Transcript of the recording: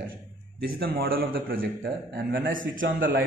This is the model of the projector, and when I switch on the light